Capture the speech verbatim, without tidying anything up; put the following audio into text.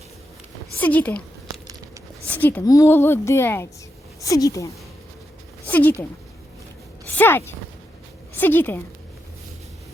Сидіти. Сидіти. Молодець. Сидіти. Сидіти. Сядь. Сидіти.